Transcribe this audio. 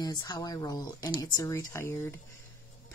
Is How I Roll, and it's a retired.